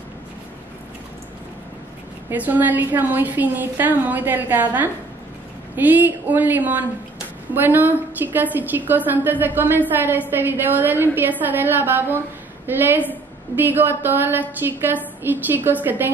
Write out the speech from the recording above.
Es una lija muy finita, muy delgada. Y un limón. Bueno, chicas y chicos, antes de comenzar este video de limpieza del lavabo, les digo a todas las chicas y chicos que tengan